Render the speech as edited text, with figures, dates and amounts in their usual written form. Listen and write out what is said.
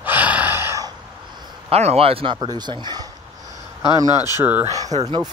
I don't know why it's not producing. I'm not sure. There's no